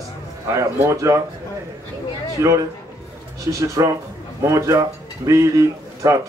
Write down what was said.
Haya, moja, Shilole, Shishi Trump, moja, mbili, tatu.